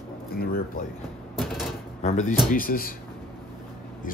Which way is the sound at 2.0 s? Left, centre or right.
Left.